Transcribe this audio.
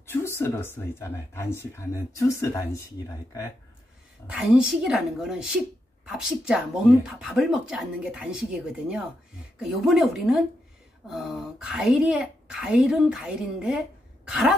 주스로서 있잖아요. 단식하는 주스 단식이랄까요? 단식이라는 거는 밥식자, 밥을 먹지 않는 게 단식이거든요. 그러니까 요번에 우리는 과일은 과일인데 갈아.